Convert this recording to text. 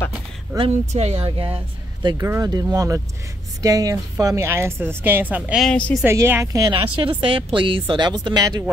Let me tell y'all guys, the girl didn't want to scan for me. I asked her to scan something, and she said, yeah, I can. I should have said please. So that was the magic word.